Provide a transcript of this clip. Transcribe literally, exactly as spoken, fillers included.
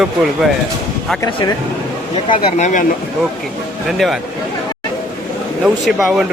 पोळ बर अकराशे ना? एक हजार नव्याण्णव. ओके, धन्यवाद. नऊशे बावन्न.